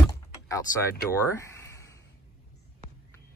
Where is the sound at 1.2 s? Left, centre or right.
Centre.